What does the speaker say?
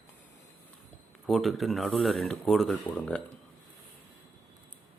போட்டுக்கிட்டு நடுவில் 2 கோடுகள் போடுங்க.